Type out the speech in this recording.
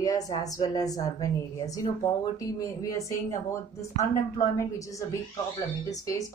Areas as well as urban areas. You know, poverty, we are saying about this unemployment, which is a big problem. It is faced